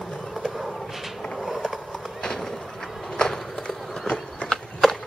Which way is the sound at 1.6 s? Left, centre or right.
Centre.